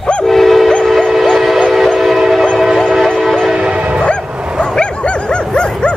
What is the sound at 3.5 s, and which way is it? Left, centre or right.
Train horn, right.